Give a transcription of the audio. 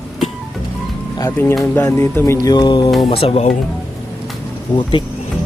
Atin yung daan dito medyo masabaw. Putik.